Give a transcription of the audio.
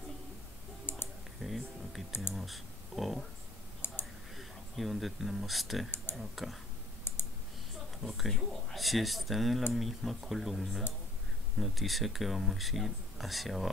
Okay, aquí tenemos O y donde tenemos T acá. Ok, si están en la misma columna, nos dice que vamos a ir hacia abajo.